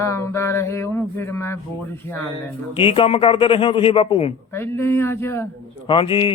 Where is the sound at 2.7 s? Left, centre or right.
Centre.